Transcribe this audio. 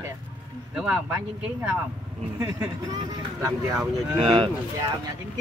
Đúng không? Bán chứng kiến không? Ừ. Làm giàu nhờ chứng kiến. Giàu nhờ chứng kiến.